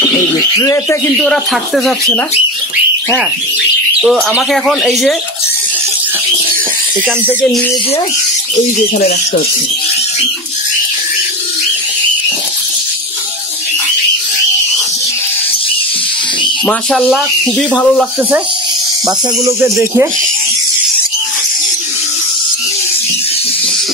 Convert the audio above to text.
এই যে ট্রেতে কিন্তু ওরা থাকতে চাচ্ছে না। হ্যাঁ, তো আমাকে এখন এই যে এখান থেকে নিয়ে গিয়ে এই যে এখানে রাখতে হচ্ছে। মাশাআল্লাহ, খুবই ভালো লাগতেছে বাচ্চাগুলোকে দেখে।